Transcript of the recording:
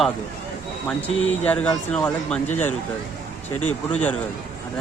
కాదు, మంచి జరగాల్సిన వాళ్ళకి మంచి జరుగుతుంది, చెడు ఎప్పుడూ జరగదు.